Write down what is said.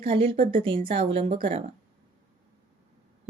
खालील पद्धतींचा अवलंब करावा.